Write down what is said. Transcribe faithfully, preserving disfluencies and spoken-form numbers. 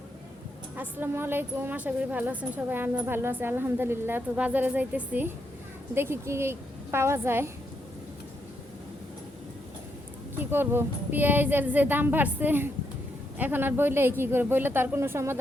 আসসালামু আলাইকুম, আশা করি ভালো আছেন সবাই। আমিও ভালো আছি আলহামদুলিল্লাহ। তো বাজারে যাইতেছি, দেখি কি পাওয়া যায়। কি করব, পেঁয়াজের যে দাম বাড়ছে এখন আর বইলেই কি করবো, বইলে তার কোনো সমাধান।